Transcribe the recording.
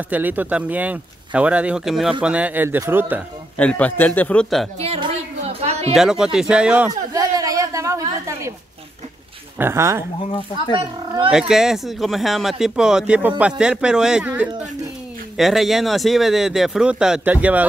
Pastelito también. Ahora dijo que me iba a poner el de fruta. El pastel de fruta. Qué rico, papi. Ya lo coticé yo. De galleta abajo y fruta arriba. Ajá. ¿Cómo son los pasteles? Es que es, ¿cómo se llama? Tipo pastel, pero es relleno así de fruta. Lleva